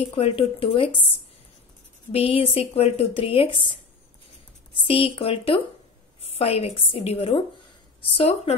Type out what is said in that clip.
Equal to 2x, b is equal to 3x, c equal to 5x இப்படி வரும். So.